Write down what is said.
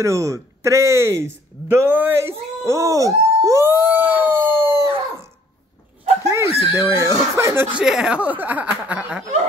3, 2, 1. Que isso? Deu erro. Foi no gel.